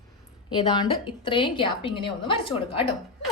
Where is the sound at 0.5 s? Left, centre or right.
Centre.